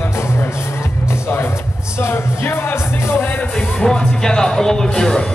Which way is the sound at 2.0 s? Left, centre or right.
Left.